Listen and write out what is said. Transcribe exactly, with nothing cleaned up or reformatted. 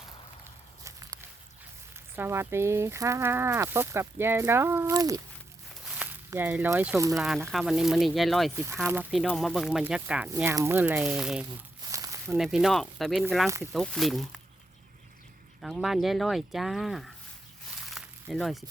สวัสดีค่ะ พบกับยายร้อย ยายร้อยชมลานะคะ วันนี้มื้อนี้ยายร้อยสิพามาพี่น้องมาเบิ่งบรรยากาศยามมื้อแลง วันนี้พี่น้องตะเวนกำลังสิตกดิน หลังบ้านยายร้อยจ้า ยายร้อยสิ